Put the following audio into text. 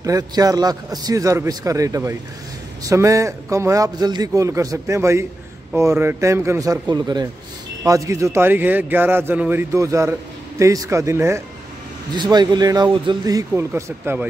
है, 4,80,000 रुपये इसका रेट है भाई। समय कम है, आप जल्दी कॉल कर सकते हैं भाई और टाइम के अनुसार कॉल करें। आज की जो तारीख है 11 जनवरी 2023 का दिन है। जिस भाई को लेना हो वो जल्दी ही कॉल कर सकता है भाई।